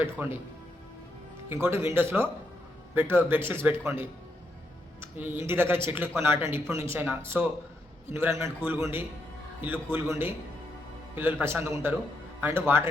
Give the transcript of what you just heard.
పెట్టుకోండి. ఇంకోటి విండోస్లో బెడ్షీట్స్ పెట్టుకోండి. ఇంటి దగ్గర చెట్లు ఎక్కువ నాటండి ఇప్పటి నుంచి అయినా. సో ఎన్విరాన్మెంట్ కూల్గా ఉండి, ఇల్లు కూల్గా ఉండి పిల్లలు ప్రశాంతంగా ఉంటారు. And water.